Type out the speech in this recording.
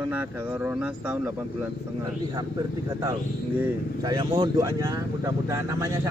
Karena ada corona setahun 8 bulan setengah. Berarti hampir 3 tahun. Nggih. Saya mohon doanya, mudah-mudahan namanya.